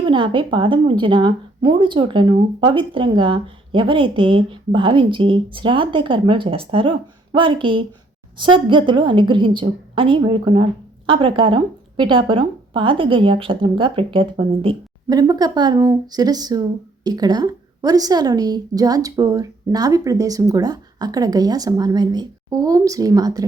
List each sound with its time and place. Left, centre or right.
0.0 s a woman's voice: centre